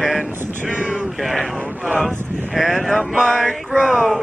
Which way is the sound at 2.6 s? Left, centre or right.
Centre.